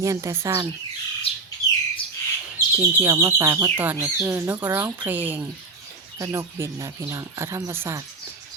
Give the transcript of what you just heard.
เฮียนแต่ซ่าน สิ่งที่เอามาฝากมาตอนก็คือนกร้องเพลง กับนกบินนะพี่น้องเอาธรรมชาติ